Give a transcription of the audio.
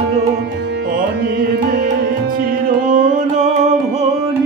অনিলে চির।